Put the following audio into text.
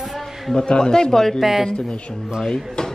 Batanes, What ballpen? Destination by.